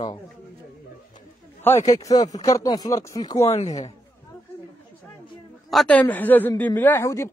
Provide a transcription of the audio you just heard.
هاي كيك في الكرتون في الأرض في ال coin لها. عطيهم الحزازم دي ملاح ودي.